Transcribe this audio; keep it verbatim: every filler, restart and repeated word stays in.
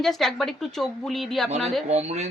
Just একবার একটু চোখ বুলিয়ে দিই আপনাদের। মানে কম।